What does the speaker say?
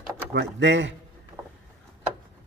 Right there.